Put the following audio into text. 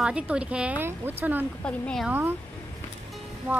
아직도 이렇게 5,000원 국밥 있네요. 와.